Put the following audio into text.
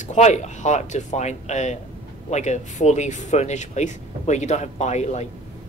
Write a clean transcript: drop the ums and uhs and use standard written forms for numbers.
Quite hard to find a fully furnished place where you don't have to buy like.